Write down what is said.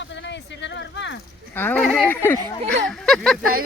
வந்து.